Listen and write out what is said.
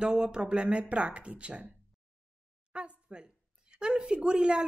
Două probleme practice. Astfel, în figurile.